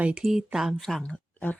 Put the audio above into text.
ไปที่ตามสั่งแล้ว